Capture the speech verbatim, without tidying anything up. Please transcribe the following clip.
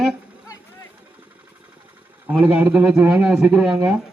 உங்களுக்கு அடுத்த மேட்ச் வாங்க, சீக்கிரம் வாங்க.